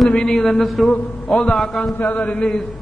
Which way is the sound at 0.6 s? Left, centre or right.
Centre.